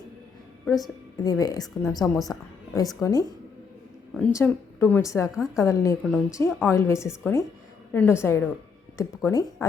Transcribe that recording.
ఇప్పుడు ఇది వేసుకుందాం. సమోసా వేసుకొని కొంచెం 2 మినిట్స్ దాకా కదలనీయకుండా ఉంచి ఆయిల్ వేసేసుకొని రెండో సైడు తిప్పుకొని.